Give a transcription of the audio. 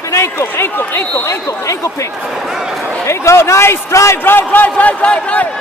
Ankle, ankle, ankle, ankle, ankle pin. There you go. Nice. Drive, drive, drive, drive, drive, drive.